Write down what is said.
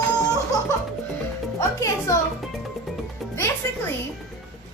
Okay, so basically,